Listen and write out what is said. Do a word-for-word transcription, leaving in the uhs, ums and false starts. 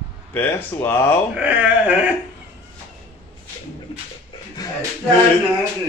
Pessoal. É.